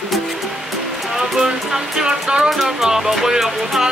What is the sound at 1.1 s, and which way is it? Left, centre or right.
Music, centre.